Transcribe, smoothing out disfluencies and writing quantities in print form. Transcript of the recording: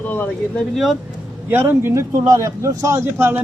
Odalara girilebiliyor. Yarım günlük turlar yapılıyor. Sadece parlamento.